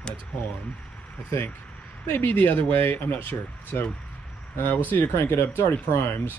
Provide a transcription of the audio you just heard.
That's on, I think. Maybe the other way, I'm not sure. So we'll see to crank it up. It's already primed.